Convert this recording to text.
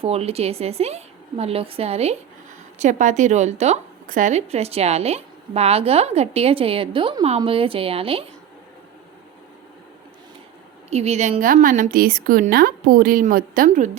Fold చేసేసి మళ్ళీ ఒకసారి చపాతీ రోల్తో ఒకసారి ప్రెస్ చేయాలి. బాగా గట్టిగా చేయొద్దు, మామూలుగా చేయాలి. ఈ విధంగా మనం తీసుకున్న పూరీలు మొత్తం రుద్ది.